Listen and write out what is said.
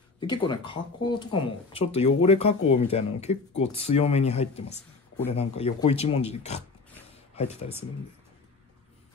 で、結構ね、加工とかもちょっと汚れ加工みたいなの結構強めに入ってます。これなんか横一文字にガッ入ってたりするんで。